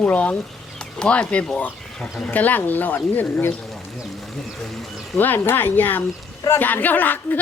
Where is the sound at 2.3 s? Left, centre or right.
Left.